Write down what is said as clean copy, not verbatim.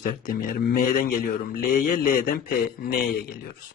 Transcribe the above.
İşaretleyelim yer. M'den geliyorum L'ye, L'den P, N'ye geliyoruz.